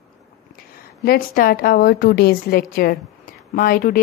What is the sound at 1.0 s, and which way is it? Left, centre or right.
Speech, left.